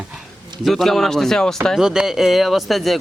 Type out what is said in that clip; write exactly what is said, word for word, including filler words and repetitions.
দুধ কেমন আসতেছে অবস্থায়? দুধ এ- এই অবস্থায় যে।